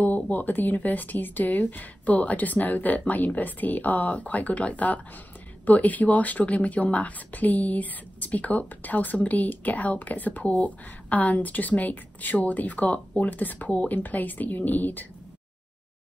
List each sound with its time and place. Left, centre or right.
0.0 s speech: left